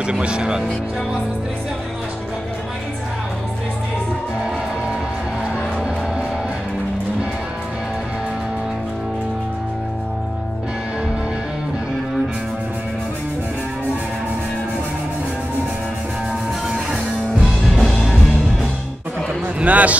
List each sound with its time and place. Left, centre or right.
0.0 s speech: centre
16.6 s music: centre
17.7 s music: centre
19.6 s speech: right